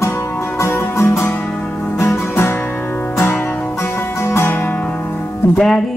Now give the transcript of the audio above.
Daddy.